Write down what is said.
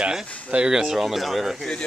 Yeah, I thought you were going to throw them in the river.